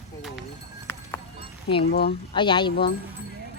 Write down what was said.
แห้งบ่ เอายาอีกบ่